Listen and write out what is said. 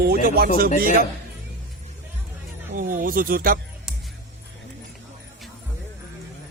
เจ้าบอลเสิร์ฟดีครับ โอ้โหสุดๆครับ